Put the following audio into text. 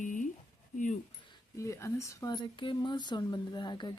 U. ಇಲ್ಲಿ ಅನುಸ್ವಾರಕ್ಕೆ ಮ sound ಬಂದಿದೆ, ಹಾಗಾಗಿ.